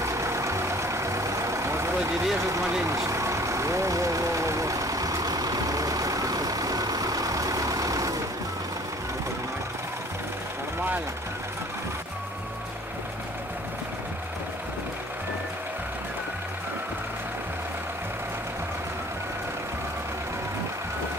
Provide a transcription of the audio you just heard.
Вот вроде режет маленечко. Во-во-во-во-во. Нормально.